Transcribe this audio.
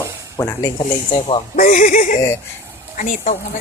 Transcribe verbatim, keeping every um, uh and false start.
พุ่นน่ะเร่งคันเร่งใส่ความเออ อันนี้ตรงกัน.